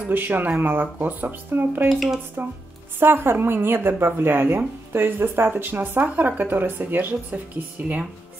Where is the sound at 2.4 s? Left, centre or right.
Right.